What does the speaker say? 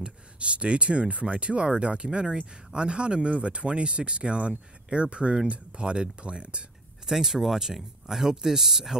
Stay tuned for my 2-hour documentary on how to move a 26-gallon air-pruned potted plant. Thanks for watching. I hope this helped.